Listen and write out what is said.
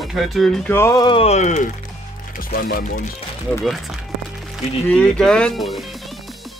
Kettenkarl! Das war in meinem Mund. Oh Gott. Wie die Gegen Kinotickets vorhin.